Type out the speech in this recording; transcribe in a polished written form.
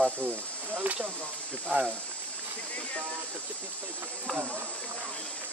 ធ្វើ ចង់មក គឺផ្អើល។ ទៅចិត្តទៅ។